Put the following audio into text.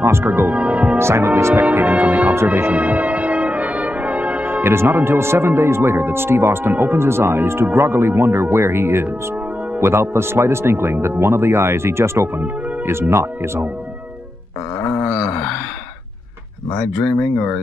Oscar Goldman, silently spectating from the observation window. It is not until 7 days later that Steve Austin opens his eyes to groggily wonder where he is, without the slightest inkling that one of the eyes he just opened is not his own. Am I dreaming, or